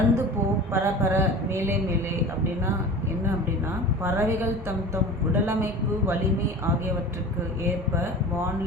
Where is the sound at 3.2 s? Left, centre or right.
Right.